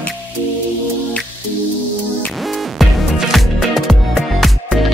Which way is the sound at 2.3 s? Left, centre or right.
Centre.